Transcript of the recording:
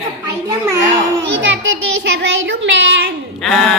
ไปเดอร์แมนนี่จะดีสไปเดอร์แมน อ่า